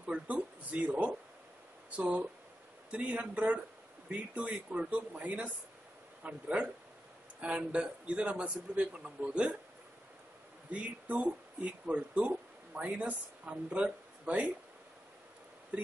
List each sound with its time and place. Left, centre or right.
0.0 s a sound: right
1.9 s a man's voice: right
10.7 s speech: right